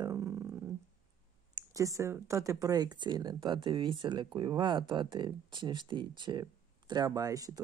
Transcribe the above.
Toate proiecțiile, toate visele cuiva, toate cine știe ce treabă ai și tu.